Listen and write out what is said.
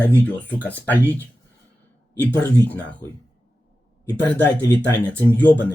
Відео, сука, спаліть і порвіть нахуй. І передайте вітання цим йобаним.